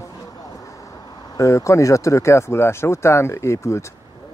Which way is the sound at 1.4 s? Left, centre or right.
Left.